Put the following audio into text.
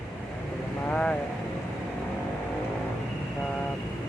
ผลไม้ ครับ